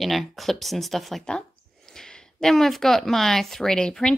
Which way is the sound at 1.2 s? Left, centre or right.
Centre.